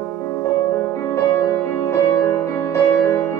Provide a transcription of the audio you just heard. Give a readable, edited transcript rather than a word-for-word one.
(no speech)